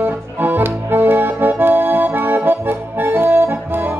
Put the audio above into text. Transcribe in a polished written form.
(no speech)